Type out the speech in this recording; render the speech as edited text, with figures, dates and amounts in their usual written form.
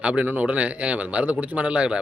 அப்படின்னு உடனே, ஏன் மருந்து குடிச்சுமா நல்லா இல்லை?